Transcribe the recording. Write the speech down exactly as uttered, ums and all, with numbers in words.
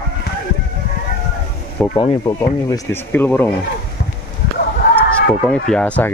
Bokonge bokonge wis dispill burung. Bokongnya biasa.